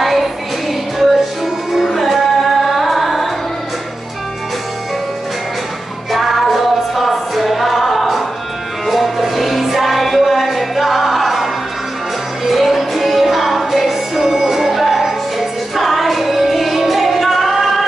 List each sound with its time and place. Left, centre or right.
0.0 s music: centre
6.1 s music: centre